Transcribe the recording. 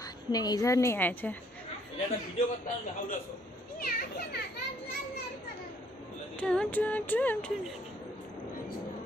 नहीं, इधर नहीं आए थे।